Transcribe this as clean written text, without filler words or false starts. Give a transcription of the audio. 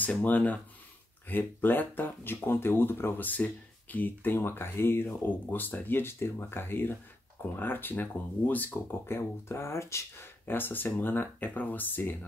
Semana repleta de conteúdo para você que tem uma carreira ou gostaria de ter uma carreira com arte, né, com música ou qualquer outra arte. Essa semana é para você.